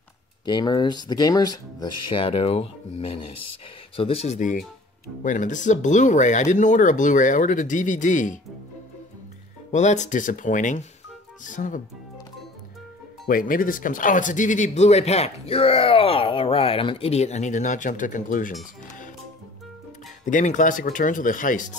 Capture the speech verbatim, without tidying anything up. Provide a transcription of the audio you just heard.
Gamers, the gamers, The Shadow Menace. So this is the, wait a minute, this is a Blu-ray. I didn't order a Blu-ray, I ordered a D V D. Well, that's disappointing. Son of a... Wait, maybe this comes... Oh, it's a D V D Blu-ray pack. Yeah! All right, I'm an idiot. I need to not jump to conclusions. The Gaming Classic returns with a heist.